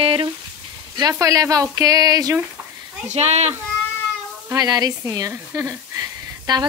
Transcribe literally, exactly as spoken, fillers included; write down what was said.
Já foi levar o queijo. Já... Ai, Laricinha. Tava